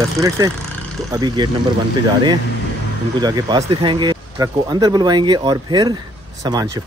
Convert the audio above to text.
10 minute से, तो अभी गेट नंबर 1 पे जा रहे हैं, उनको जाके पास दिखाएंगे, ट्रक को अंदर बुलवाएंगे और फिर सामान शिफ्ट।